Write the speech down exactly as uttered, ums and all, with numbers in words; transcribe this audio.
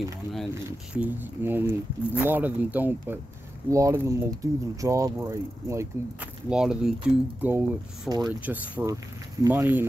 I think. He, well, a lot of them don't, but a lot of them will do their job right. Like, a lot of them do go for it just for money and